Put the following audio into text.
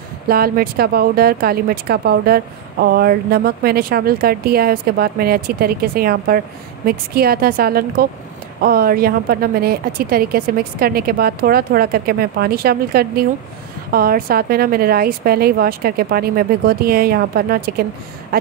लाल मिर्च का पाउडर, काली मिर्च का पाउडर और नमक मैंने शामिल कर दिया है। उसके बाद मैंने अच्छी तरीके से यहाँ पर मिक्स किया था सालन को। और यहाँ पर ना मैंने अच्छी तरीके से मिक्स करने के बाद थोड़ा थोड़ा करके मैं पानी शामिल कर दी हूँ। और साथ में ना मैंने राइस पहले ही वॉश करके पानी में भिगो दिए हैं। यहाँ पर ना चिकन।